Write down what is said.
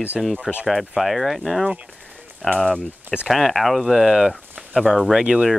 Using prescribed fire right now. It's kind of out of our regular